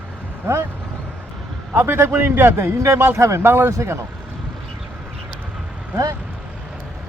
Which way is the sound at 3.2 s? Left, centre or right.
Right.